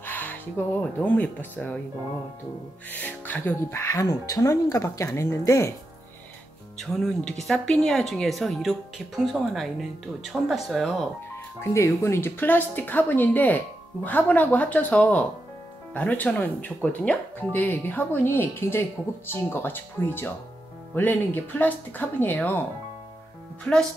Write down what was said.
이거 너무 예뻤어요. 이거 또 가격이 15,000원인가 밖에 안 했는데 저는 이렇게 사피니아 중에서 이렇게 풍성한 아이는 또 처음 봤어요. 근데 요거는 이제 플라스틱 화분인데 이거 화분하고 합쳐서 15,000원 줬거든요. 근데 이게 화분이 굉장히 고급진 것 같이 보이죠. 원래는 이게 플라스틱 화분이에요.